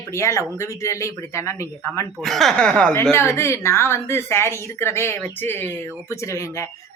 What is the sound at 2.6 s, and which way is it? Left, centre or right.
Speech, centre.